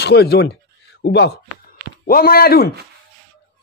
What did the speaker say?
কয়জন? উবাও। ও মায়ারুন।